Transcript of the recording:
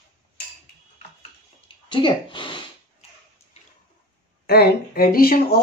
ठीक है, and addition of